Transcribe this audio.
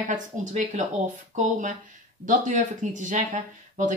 Gaat ontwikkelen of komen, dat durf ik niet te zeggen. Wat ik